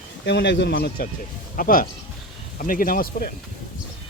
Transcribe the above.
এমন একজন মানুষ চাচ্ছে। আপা, আপনি কি নামাজ পড়েন?